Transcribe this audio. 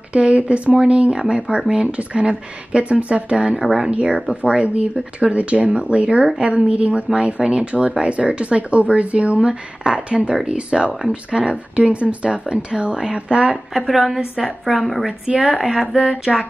Day this morning at my apartment, just kind of get some stuff done around here before I leave to go to the gym later. I have a meeting with my financial advisor just like over Zoom at 10:30, so I'm just kind of doing some stuff until I have that. I put on this set from Aritzia. I have the jacket.